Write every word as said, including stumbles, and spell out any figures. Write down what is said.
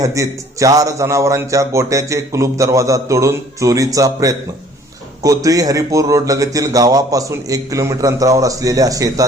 हद्दीत चार जनावरांच्या गोट्याचे कुलूप दरवाजा तोडून चोरीचा प्रयत्न. कोथळी हरिपूर रोड लगतील गावापासून एक किलोमीटर अंतरावर असलेल्या शेतात.